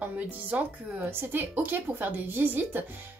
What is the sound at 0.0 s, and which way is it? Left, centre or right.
Speech, right.